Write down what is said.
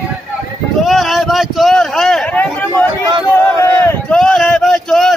चोर है भाई, चोर है, चोर है भाई, चोर।